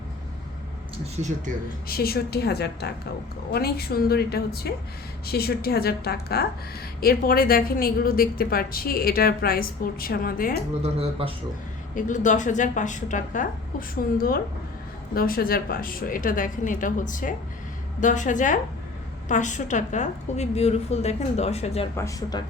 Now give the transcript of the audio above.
66,000। 66,000 টাকা। অনেক সুন্দর, এটা হচ্ছে 66,000 টাকা। এরপরে দেখেন এগুলো দেখতে পাচ্ছি, এটার প্রাইস পড়ছে আমাদের এগুলো 10,500। এগুলো 10,500 টাকা, খুব সুন্দর, 10,500। এটা দেখেন, এটা হচ্ছে 10,500 টাকা, খুবই বিউটিফুল। দেখেন 10,500 টাকা।